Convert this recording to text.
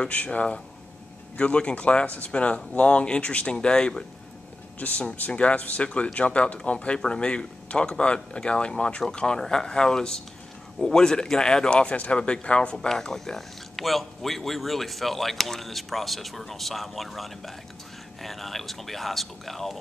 Coach, good-looking class. It's been a long, interesting day, but just some guys specifically that jump out on paper to me. Talk about a guy like Montrell Connor. What is it going to add to offense to have a big, powerful back like that? Well, we really felt like going into this process we were going to sign one running back, and it was going to be a high school guy all the